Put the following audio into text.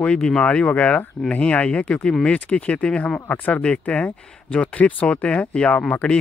कोई बीमारी वगैरह नहीं आई है, क्योंकि मिर्च की खेती में हम अक्सर देखते हैं जो थ्रिप्स होते हैं या मकड़ी।